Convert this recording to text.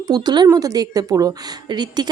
পুতুলের মতো দেখতে পুরো। ঋত্বিকা।